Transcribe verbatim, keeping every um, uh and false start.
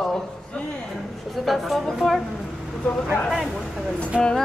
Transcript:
Was it that slow before? I don't know.